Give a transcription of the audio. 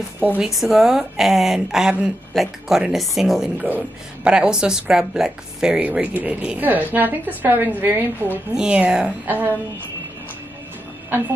4 weeks ago, and I haven't like gotten a single ingrown, but I also scrub like very regularly. Good. Now I think the scrubbing is very important. Yeah.